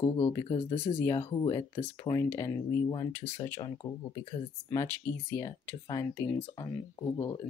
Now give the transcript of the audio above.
Google, because this is Yahoo at this point and we want to search on Google because it's much easier to find things on Google.